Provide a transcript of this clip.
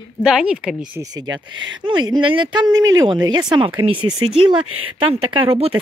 Да, вони в комісії сидять. Ну, там не мільйони. Я сама в комісії сиділа, там така робота.